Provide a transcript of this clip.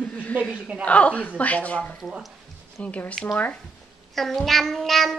Maybe she can have the pieces that are on the floor. Can you give her some more? Nom, nom, nom.